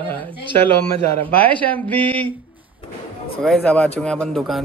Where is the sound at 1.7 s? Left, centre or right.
Centre.